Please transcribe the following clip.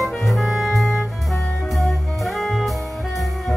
(no speech)